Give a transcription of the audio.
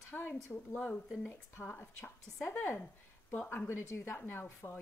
Time to upload the next part of chapter 7, but I'm going to do that now for